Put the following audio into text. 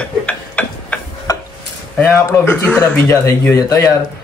અહીંયા આપણો વિચિત્ર પીઝા થઈ ગયો છે તૈયાર.